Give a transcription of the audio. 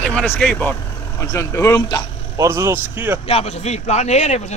Met een skateboard. Van zo'n, hoe noemt dat? Waar ze zo skiën? Ja, maar ze vier platen. Nee, nee, van.